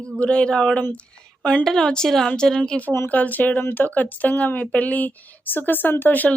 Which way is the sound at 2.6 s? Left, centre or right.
Left.